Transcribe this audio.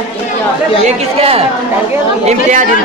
ये किसका है? इम्तियाज।